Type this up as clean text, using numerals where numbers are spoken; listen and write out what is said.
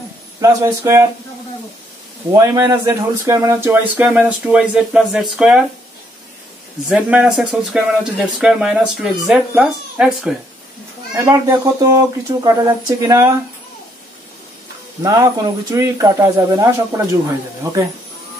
Plus y square, y minus z whole square মানে হচ্ছে y square minus two y z plus z square, z minus x whole square মানে হচ্ছে z square minus two x z plus x square. এবার দেখো তো কিছু কাটা যাচ্ছে কিনা। না, কোনো কিছুই কাটা যাবে না, সবকটা যোগ হয়ে যাবে। ওকে।